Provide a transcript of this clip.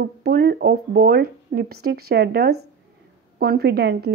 Pull off bold lipstick shadows confidently.